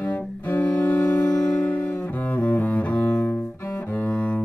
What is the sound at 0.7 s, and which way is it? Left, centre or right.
Music, left.